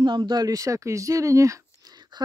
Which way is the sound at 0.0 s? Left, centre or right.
Right.